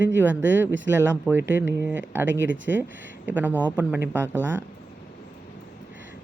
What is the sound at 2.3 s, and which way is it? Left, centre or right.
Speech, right.